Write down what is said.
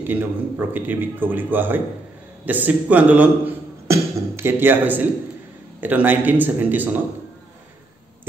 তৃণভূমি প্ৰকৃতিৰ বৃক্ষ বুলি কোৱা হয়। এতিয়া চিপকো আন্দোলন কেতিয়া হৈছিল? এইটো 1970 চনত।